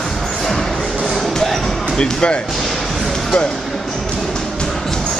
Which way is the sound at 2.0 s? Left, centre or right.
Centre.